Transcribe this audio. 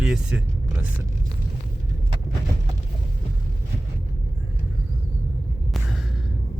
Külliyesi burası.